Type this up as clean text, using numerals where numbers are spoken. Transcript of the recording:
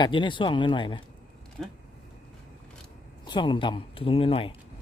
กัดอยู่ในซ่องหน่อยๆไหม ซ่องดำๆถุงหน่อยๆ